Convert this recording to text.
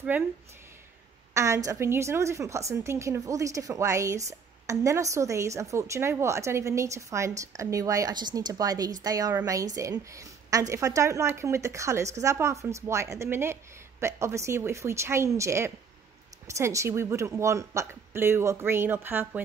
And I've been using all different pots and thinking of all these different ways. And then I saw these and thought, do you know what? I don't even need to find a new way. I just need to buy these. They are amazing. And if I don't like them with the colours, because our bathroom's white at the minute, but obviously if we change it, potentially we wouldn't want like blue or green or purple.